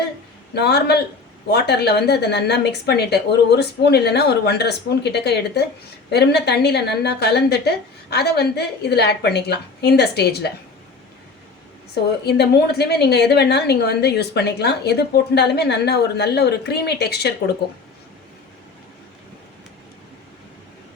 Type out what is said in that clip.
Normal வாட்டரில் வந்து அதை நல்லா மிக்ஸ் பண்ணிவிட்டு ஒரு ஸ்பூன் இல்லைன்னா ஒரு 1.5 ஸ்பூன் கிட்டக்க எடுத்து வெறும்னா தண்ணியில் நல்லா கலந்துட்டு அதை வந்து இதில் ஆட் பண்ணிக்கலாம் இந்த ஸ்டேஜில். ஸோ இந்த மூணுத்துலேயுமே நீங்கள் எது வேணாலும் நீங்கள் வந்து யூஸ் பண்ணிக்கலாம். எது போட்டுட்டாலுமே நல்லா ஒரு நல்ல ஒரு க்ரீமி டெக்ஸ்சர் கொடுக்கும்.